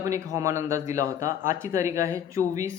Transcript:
आपण एक हवामान अंदाज दिला होता. आजची तारीख आहे 24.